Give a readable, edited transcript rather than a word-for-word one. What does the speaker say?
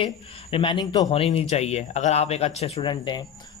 Remaining तो होनी नहीं चाहिए अगर आप एक अच्छे स्टूडेंट हैं।